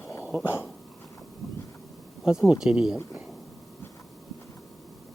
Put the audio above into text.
Pasamu cheria.